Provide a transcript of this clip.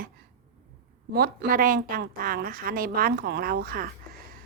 มดแมลงต่างๆนะคะ ในบ้านของเราค่ะ